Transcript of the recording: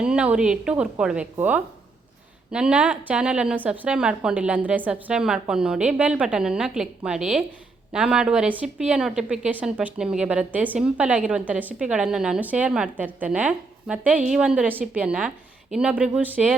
ಸಣ್ಣ ಉರಿ ಇಟ್ಟು ಹುರ್ಕೊಳ್ಬೇಕು. ನನ್ನ ಚಾನಲನ್ನು ಸಬ್ಸ್ಕ್ರೈಬ್ ಮಾಡ್ಕೊಂಡಿಲ್ಲ ಅಂದರೆ ಸಬ್ಸ್ಕ್ರೈಬ್ ಮಾಡ್ಕೊಂಡು ನೋಡಿ, ಬೆಲ್ ಬಟನನ್ನು ಕ್ಲಿಕ್ ಮಾಡಿ. ನಾ ಮಾಡುವ ರೆಸಿಪಿಯ ನೋಟಿಫಿಕೇಷನ್ ಫಸ್ಟ್ ನಿಮಗೆ ಬರುತ್ತೆ. ಸಿಂಪಲ್ ಆಗಿರುವಂಥ ರೆಸಿಪಿಗಳನ್ನು ನಾನು ಶೇರ್ ಮಾಡ್ತಾ ಇರ್ತೇನೆ. ಮತ್ತು ಈ ಒಂದು ರೆಸಿಪಿಯನ್ನು ಇನ್ನೊಬ್ಬರಿಗೂ ಶೇರ್.